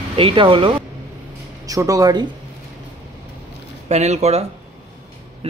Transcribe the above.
এইটা হলো ছোট গাড়ি, প্যানেল করা।